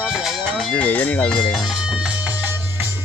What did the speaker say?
भेजा नहीं कर चलेगा।